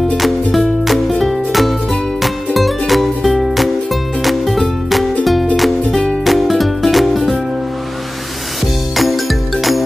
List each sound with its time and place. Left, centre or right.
0.2 s music: centre
8.9 s music: centre